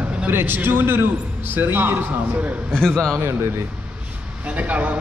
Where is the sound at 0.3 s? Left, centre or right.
Right.